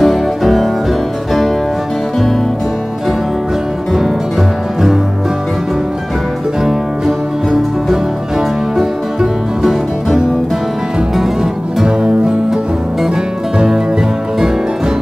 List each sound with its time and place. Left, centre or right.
0.0 s music: centre
7.1 s music: centre
12.0 s music: right